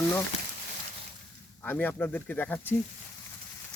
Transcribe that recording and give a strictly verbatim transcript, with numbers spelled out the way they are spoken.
আমি আপনাদেরকে দেখাচ্ছি।